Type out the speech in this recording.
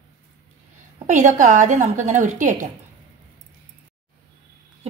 അപ്പോൾ ഇതൊക്കെ ആദ്യം നമുക്കിങ്ങനെ ഉരുട്ടി വയ്ക്കാം.